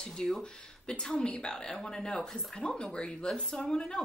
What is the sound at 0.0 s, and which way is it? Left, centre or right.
Speech, centre.